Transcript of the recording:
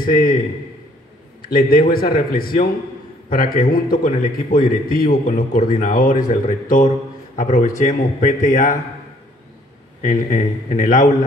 Les dejo esa reflexión para que junto con el equipo directivo, con los coordinadores, el rector, aprovechemos PTA en el aula.